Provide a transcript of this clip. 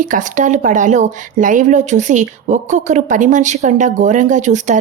కష్టాలు పడాలో లైవ్లో చూసి ఒక్కొక్కరు పని మనిషి కన్నా ఘోరంగా చూస్తారు.